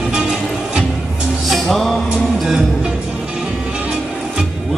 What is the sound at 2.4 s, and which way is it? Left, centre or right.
Music, centre.